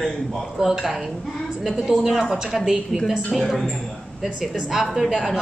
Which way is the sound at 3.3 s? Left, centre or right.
Centre.